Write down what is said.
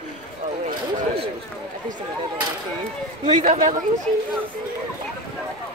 Oh wait, who's she? I think somebody on team. Lisa, who's she?